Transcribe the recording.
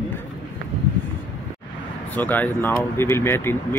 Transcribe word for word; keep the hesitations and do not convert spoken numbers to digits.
So guys, now we will meet in.